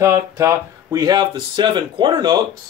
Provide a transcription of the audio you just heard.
Ta, ta. We have the 7 quarter notes.